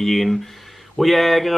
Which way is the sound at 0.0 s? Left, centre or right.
Centre.